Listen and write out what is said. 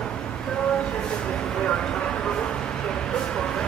და შემდეგ უკვე არ ჩავხდები.